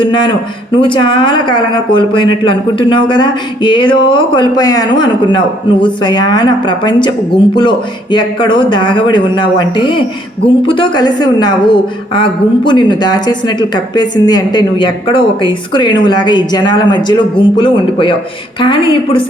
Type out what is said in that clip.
చెప్తున్నాను. నువ్వు చాలా కాలంగా కోల్పోయినట్లు అనుకుంటున్నావు కదా, ఏదో కోల్పోయాను అనుకున్నావు. నువ్వు స్వయాన ప్రపంచపు గుంపులో ఎక్కడో దాగబడి ఉన్నావు. అంటే గుంపుతో కలిసి ఉన్నావు. ఆ గుంపు నిన్ను దాచేసినట్లు కప్పేసింది. అంటే నువ్వు ఎక్కడో ఒక ఇసుకు రేణువులాగా ఈ జనాల మధ్యలో గుంపులో ఉండిపోయావు. కానీ ఇప్పుడు